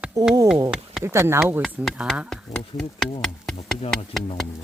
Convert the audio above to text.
오, 일단 나오고 있습니다. 오, 세력 좋아. 나쁘지 않아, 지금 나오는 거.